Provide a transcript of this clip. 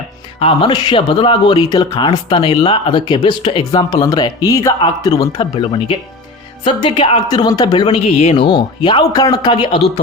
ಆ ಮನುಷ್ಯ ಬದಲಾಗುವ ರೀತಿಯಲ್ಲಿ ಕಾಣಿಸ್ತಾನೆ ಇಲ್ಲ. ಅದಕ್ಕೆ ಬೆಸ್ಟ್ ಎಕ್ಸಾಂಪಲ್ ಅಂದ್ರೆ ಈಗ ಆಗ್ತಿರುವಂಥ ಬೆಳವಣಿಗೆ. ಸದ್ಯಕ್ಕೆ ಆಗ್ತಿರುವಂಥ ಬೆಳವಣಿಗೆ ಏನು, ಯಾವ ಕಾರಣಕ್ಕಾಗಿ ಅದು?